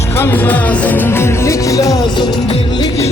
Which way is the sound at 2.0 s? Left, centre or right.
Left.